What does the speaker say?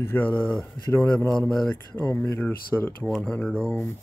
If you don't have an automatic ohmmeter, set it to 100 ohm.